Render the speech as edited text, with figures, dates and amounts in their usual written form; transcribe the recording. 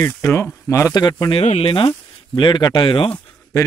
விட்டுரும், மரத்தை கட் பண்ணிடும், இல்லைன்னா பிளேடு கட் ஆயிரும்.